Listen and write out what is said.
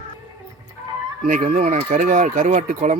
இன்றைக்கி வந்து உனக்கு கருவாட்டு குழம்பு.